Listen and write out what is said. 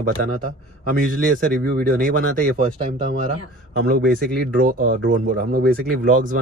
बताना था। हम यूजुअली ऐसे रिव्यू वीडियो नहीं बनाते, ये फर्स्ट टाइम था हमारा। हम लोग बेसिकली ड्रोन बोल रहा, हम लोग बेसिकली व्लॉग्स।